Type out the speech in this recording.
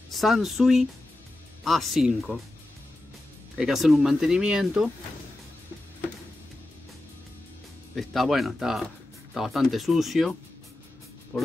Sansui A5. Hay que hacer un mantenimiento. Está bueno, está bastante sucio por